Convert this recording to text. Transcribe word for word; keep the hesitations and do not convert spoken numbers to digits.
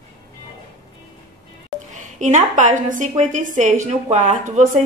E na página cinquenta e seis, no quarto, vocês